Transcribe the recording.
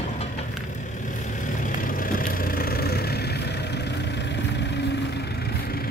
(no speech)